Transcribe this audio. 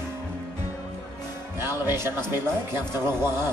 Salvation must be like after a while.